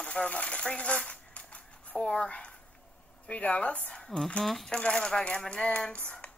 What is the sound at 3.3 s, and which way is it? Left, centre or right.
Speech, left.